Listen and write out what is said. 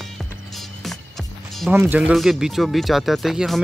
अब हम जंगल के बीचों बीच आते आते ही हमें।